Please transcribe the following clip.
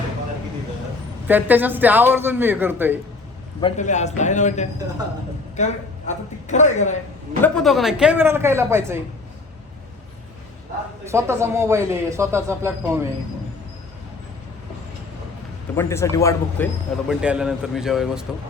त्याच्याच ते आवर्जून मी हे करतोय. बंटेले असलं आहे ना बंटे? काय आता ते खरं आहे का नाही? लपवतो का नाही? कॅमेराला काय लपायचंय? स्वतःचा मोबाईल आहे, स्वतःचा प्लॅटफॉर्म आहे. तर बंटीसाठी वाट बघतोय. आता बंटी आल्यानंतर मी जेवायला बसतो.